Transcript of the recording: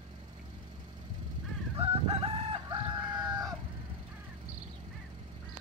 (no speech)